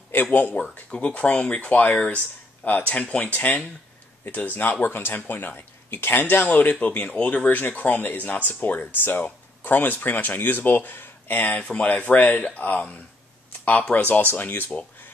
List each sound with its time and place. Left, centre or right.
0.1 s speech: left
0.8 s speech: left
13.9 s speech: left